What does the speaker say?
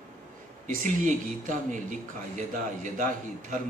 इसलिए गीता में लिखा, यदा यदा ही धर्म।